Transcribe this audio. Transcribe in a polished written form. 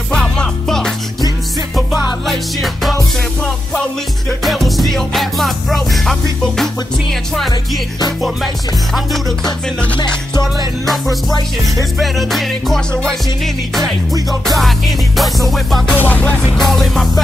About my fucks, getting sent for violation, folks and punk police. The devil still at my throat. I peep a group of 10 trying to get information. I threw the clip in the mat, start letting off frustration. It's better than incarceration any day. We gon' die anyway, so if I go, I blast and call it my.